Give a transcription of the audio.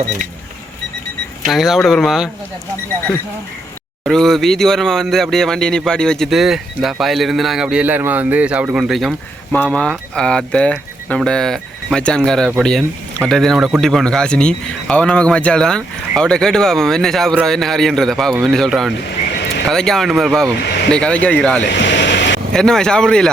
நாங்கள் சாப்பிட போகிறோமா? ஒரு வீதி ஓரமாக வந்து அப்படியே வண்டியை நிப்பாட்டி வச்சுட்டு இந்த பாயிலிருந்து நாங்கள் அப்படியே எல்லாருமா வந்து சாப்பிட்டு கொண்டிருக்கோம். மாமா, அத்தை, நம்மளோட மச்சான்கார பொடியன், மற்றது நம்மளோட குட்டி பொண்ணு காசினி. அவன் நமக்கு மச்சால் தான். அவட்ட கேட்டு பார்ப்போம் என்ன சாப்பிட்றா என்ன ஹரியன்றதை பார்ப்போம், என்ன சொல்கிறான். கதைக்கா வேண்டும் முதல்ல பார்ப்போம். இல்லை கதைக்க வைக்கிற ஆள். என்னம்மா சாப்பிட்றீங்களா?